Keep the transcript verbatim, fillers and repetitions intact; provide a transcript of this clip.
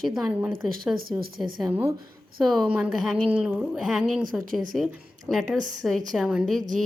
దానికి మళ్ళీ crystals use చేసాము. సో మనకి హ్యాంగింగ్ హ్యాంగింగ్స్ వచ్చేసి లెటర్స్ ఇచ్చామండి. జీ.